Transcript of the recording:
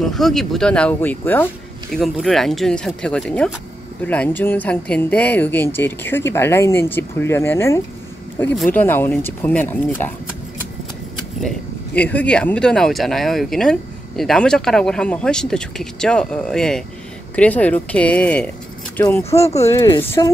흙이 묻어 나오고 있고요. 이건 물을 안 준 상태거든요. 물을 안 준 상태인데 여기 이제 이렇게 흙이 말라 있는지 보려면은 흙이 묻어 나오는지 보면 압니다. 네, 예, 흙이 안 묻어 나오잖아요. 여기는 나무젓가락으로 하면 훨씬 더 좋겠죠. 예. 그래서 이렇게 좀 흙을